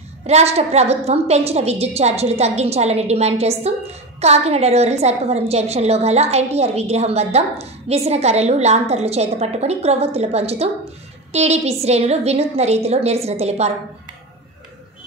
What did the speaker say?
రాష్ట్ర ప్రభుత్వం పెంచిన విద్యుత్ ఛార్జీలు తగ్గించాలని డిమాండ్ చేస్తూ కాకినాడ రూరల్ సర్పవరం జంక్షన్లో గల ఎన్టీఆర్ విగ్రహం వద్ద విసనకర్రలు, లాంతర్లు చేతపట్టుకుని క్రొవ్వొత్తులు పంచుతూ టీడీపీ శ్రేణులు వినూత్న రీతిలో నిరసన తెలిపారు.